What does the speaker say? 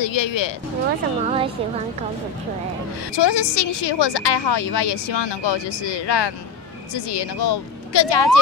月月。你为什么会喜欢 cosplay？除了是兴趣或者是爱好以外，也希望能够就是让自己也能够更加接。